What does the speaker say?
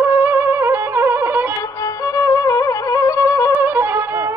(no speech)